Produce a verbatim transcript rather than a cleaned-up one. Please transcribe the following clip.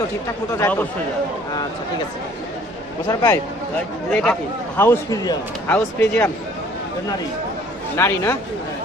ঠিকঠাক মতো যায় তো? অবশ্যই যায়। আচ্ছা ঠিক আছে। মোশাররফ ভাই, এটা কি? House Friesian. House Friesian. নারী। নারী না?